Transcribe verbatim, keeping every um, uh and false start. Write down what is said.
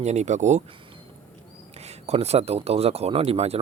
ညနေဘက်ကိုရှစ်ဆယ့်သုံး သုံးဆယ့်ကိုးနော်ဒီမှာကျွန်တော်။